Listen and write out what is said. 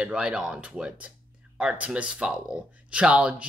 Get right on to it. Artemis Fowl, Child.